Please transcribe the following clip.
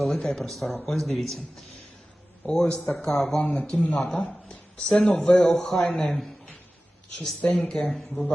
Велика і простора. Ось дивіться. Ось така ванна кімната. Все нове, охайне, чистеньке. Ви